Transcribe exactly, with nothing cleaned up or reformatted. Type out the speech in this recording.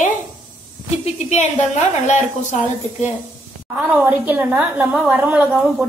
திப்பி திப்பியாக இருந்தால் நல்லா இருக்கும் சாதத்துக்கு. காரம் உரைக்கலைன்னா நம்ம வரமிளகாவும் போட்டு.